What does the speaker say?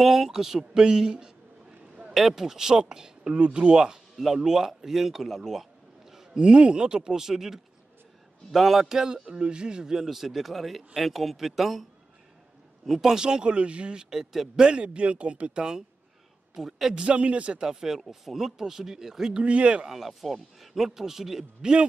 Que ce pays ait pour socle le droit, la loi, rien que la loi. Nous, notre procédure dans laquelle le juge vient de se déclarer incompétent, nous pensons que le juge était bel et bien compétent pour examiner cette affaire au fond. Notre procédure est régulière en la forme. Notre procédure est bien.